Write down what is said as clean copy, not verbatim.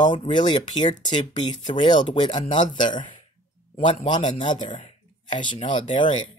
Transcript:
Don't really appear to be thrilled with one another. As you know, they're